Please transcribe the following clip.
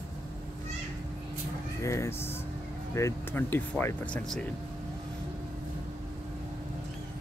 Yes, with 25% sale.